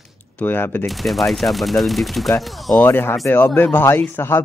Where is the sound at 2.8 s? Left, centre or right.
Left.